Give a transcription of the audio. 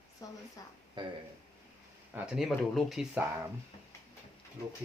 203 เออทีนี้มาดูรูปที่สามรูปที่